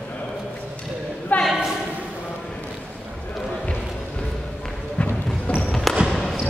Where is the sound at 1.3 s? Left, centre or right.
Left.